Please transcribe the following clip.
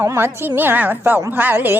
มาที่เนี่ย 2,000 เลย